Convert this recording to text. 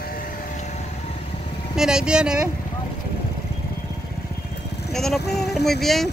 Mira, ahí viene, ¿ves? Yo no lo puedo ver muy bien.